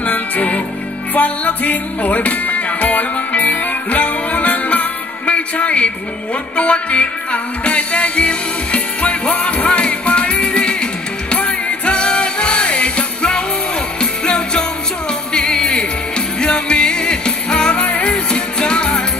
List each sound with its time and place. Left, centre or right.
0.0 s music: left